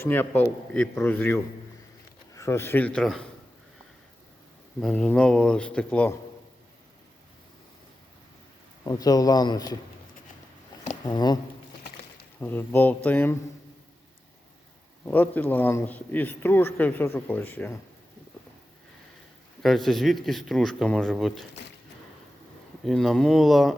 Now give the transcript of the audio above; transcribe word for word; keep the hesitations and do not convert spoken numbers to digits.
Шнепав і прозрів, що з фільтра бензинового стекло. Оце в Ланосі. Ага. Збовтаємо. От і Ланос. І стружка, і все, що хочеш є. Кажеться, звідки стружка може бути? І намула.